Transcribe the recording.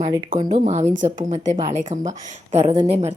ಮಾಡಿಟ್ಕೊಂಡು ಮಾವಿನ ಸೊಪ್ಪು ಮತ್ತು ಬಾಳೆಕಂಬ ತರೋದನ್ನೇ.